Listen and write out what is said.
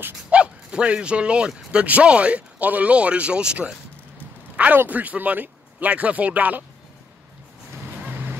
Woo! Praise the Lord. The joy of the Lord is your strength. I don't preach for money like Creflo Dollar.